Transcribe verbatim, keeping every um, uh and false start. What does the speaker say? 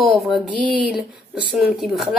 רגיל, לא שומעים אותי בכלל.